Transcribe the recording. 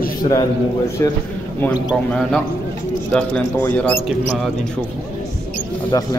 الشراء المباشر. المهم بقاو معنا، داخلين طويرات كيف ما غادي نشوفوا داخلين.